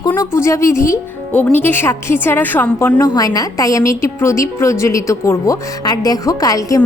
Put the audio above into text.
কোনো পূজাবিধি অগ্নিকে সাক্ষী ছাড়া সম্পন্ন হয় না, তাই আমি একটি প্রদীপ প্রজ্বলিত করব। আর দেখো কালকে।